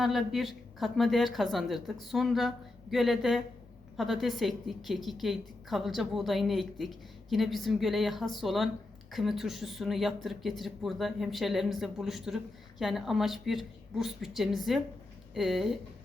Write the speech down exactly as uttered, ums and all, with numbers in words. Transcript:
Bir katma değer kazandırdık. Sonra gölede patates ektik, kekik ektik, kavılca buğdayını ektik. Yine bizim göleye has olan kımı turşusunu yaptırıp getirip burada hemşehrilerimizle buluşturup, yani amaç bir burs bütçemizi e,